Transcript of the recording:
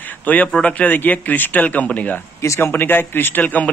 तो यह प्रोडक्ट है देखिए क्रिस्टल कंपनी का। किस कंपनी का है? Crystal company.